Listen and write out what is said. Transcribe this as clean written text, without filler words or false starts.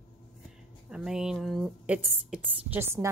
I mean, it's just